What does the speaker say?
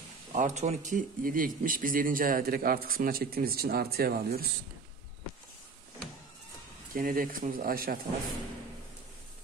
Artı 12 7'ye gitmiş. Biz de 7. ayağı direkt artı kısmına çektiğimiz için artıya bağlıyoruz. GND kısmımız aşağı taraf.